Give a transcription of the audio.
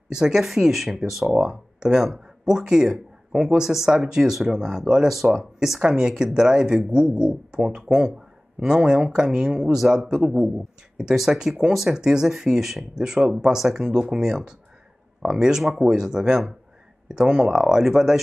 Isso aqui é phishing, pessoal, ó, tá vendo? Por quê? Como que você sabe disso, Leonardo? Olha só, esse caminho aqui, drive.google.com, não é um caminho usado pelo Google. Então isso aqui com certeza é phishing. Deixa eu passar aqui no documento. A mesma coisa, tá vendo? Então vamos lá, ó, ele vai dar